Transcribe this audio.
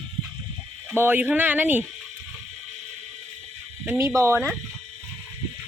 บ่ออยู่ข้างหน้านั่นนี่ มันมีบ่อนะ